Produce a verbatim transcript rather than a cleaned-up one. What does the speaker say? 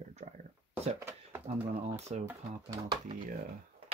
Hair dryer. So I'm gonna also pop out the uh,